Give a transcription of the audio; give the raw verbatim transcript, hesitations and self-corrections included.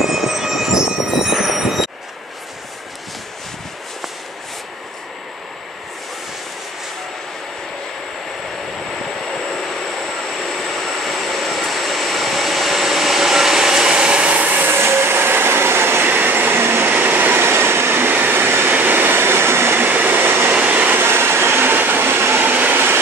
(no speech)